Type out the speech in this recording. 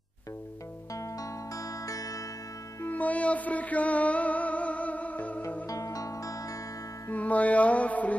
My Africa, my Africa.